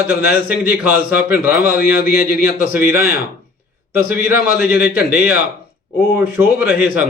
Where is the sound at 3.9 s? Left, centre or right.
Centre.